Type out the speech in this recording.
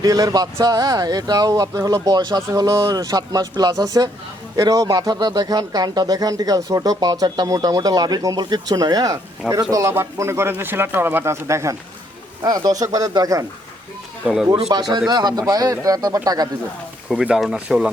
ডিএলের বাচ্চা, হ্যাঁ, এটাও আপনার হলো বয়স আছে হলো 7 মাস প্লাস আছে। এরও মাথাটা দেখান, কানটা দেখান, ঠিক আছে, ছোট পা চারটা মোটা মোটা, লাভি কম্বল কিচ্ছু নাই। হ্যাঁ, এটা তলা বাট মনে করেন যে সেলা টলা বাট আছে, দেখান। হ্যাঁ, দর্শক বাজার দেখান, গরু বাসায় যায় হাতে পায়ে তারপর টাকা দিবে। খুবই দারুণ আছে।